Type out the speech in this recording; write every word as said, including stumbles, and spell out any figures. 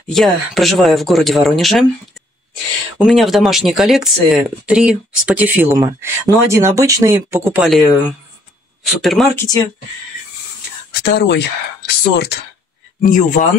Я проживаю в городе Воронеже. У меня в домашней коллекции три спатифиллума. Но один обычный покупали в супермаркете. Второй сорт New One.